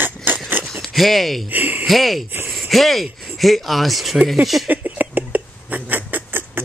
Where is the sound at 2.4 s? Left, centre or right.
Centre.